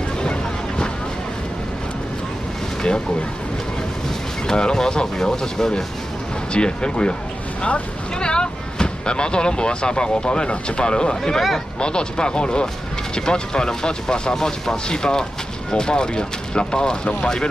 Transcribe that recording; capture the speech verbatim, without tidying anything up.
加较贵。哎呀，拢共我臭贵啊！我做一摆卖，是的，免贵啊。好，来毛豆拢无啊，三百五百免啦，一百落啊，一百块，毛豆一百块落啊，一包一百，两包一百，三包一百，四包啊，五包你啊，六包啊，两百伊欲。